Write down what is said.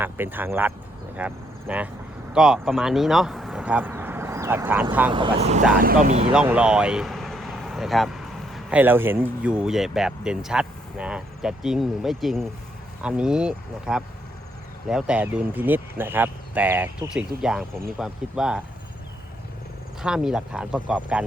เป็นทางลัดนะครับนะก็ประมาณนี้เนาะนะครับ หลักฐานทางประวัติศาสตร์ก็มีร่องรอย นะครับ ให้เราเห็นอยู่แบบเด่นชัดนะจะจริงหรือไม่จริงอันนี้นะครับ แล้วแต่ดุลพินิจนะครับ แต่ทุกสิ่งทุกอย่างผมมีความคิดว่า ถ้ามีหลักฐานประกอบกัน